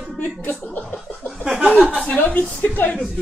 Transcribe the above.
ねえか。チラ見して帰るん。